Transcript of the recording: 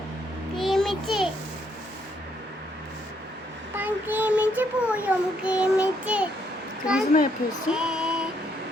Kırmızı. Ben kırmızı boyuyorum, kırmızı. Kırmızı ne yapıyorsun?